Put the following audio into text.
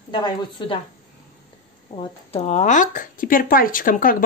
Давай вот сюда. Вот так. Теперь пальчиком как бы.